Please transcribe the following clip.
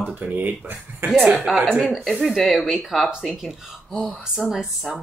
To 28. But yeah, I mean, every day I wake up thinking, oh, so nice summer.